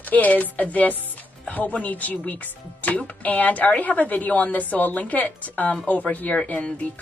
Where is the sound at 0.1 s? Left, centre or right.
Left.